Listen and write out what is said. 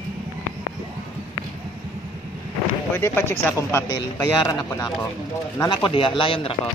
Pwede pa check sa akong papel, bayaran na po na ako. Nana ko diya, layon ra ko.